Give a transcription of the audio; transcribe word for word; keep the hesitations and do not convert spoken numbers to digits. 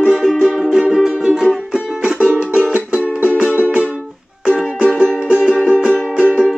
(no speech)